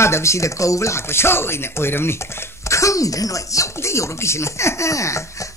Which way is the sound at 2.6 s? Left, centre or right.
Left.